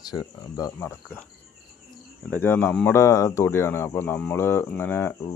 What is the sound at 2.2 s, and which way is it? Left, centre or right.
Speech, centre.